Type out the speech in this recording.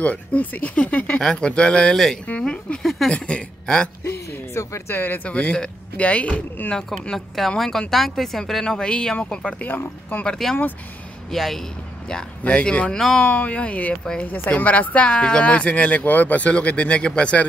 Sí. ¿Ah? Con toda la de ley. ¿Ah? Sí. Súper chévere, súper chévere. De ahí nos quedamos en contacto y siempre nos veíamos, compartíamos y ahí ya nos hicimos novios y después yo salí embarazada. Y como dicen en el Ecuador, pasó lo que tenía que pasar.